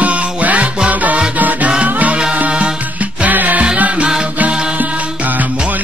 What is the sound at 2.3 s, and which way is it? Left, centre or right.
Music, right.